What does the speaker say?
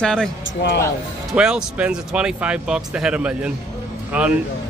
Teddy? 12. 12 spins at 25 bucks to hit a million. And